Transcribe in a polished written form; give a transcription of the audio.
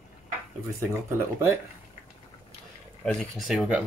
Everything up a little bit. As you can see, we've got